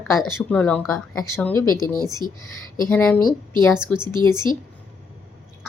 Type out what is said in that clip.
শুকনো লঙ্কা একসঙ্গে বেটে নিয়েছি। এখানে আমি পেঁয়াজ কুচি দিয়েছি।